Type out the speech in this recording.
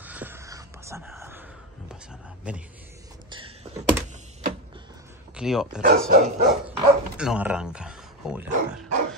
No pasa nada, no pasa nada. Vení. Clio RSI no arranca. Uy, la perra.